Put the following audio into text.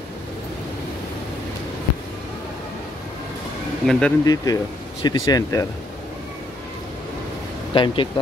Ganda rin dito eh. City Center. Time check.